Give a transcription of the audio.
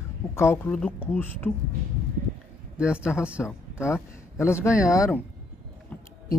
O cálculo do custo desta ração, tá? Elas ganharam em